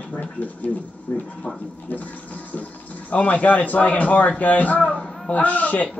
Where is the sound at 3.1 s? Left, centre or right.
Left.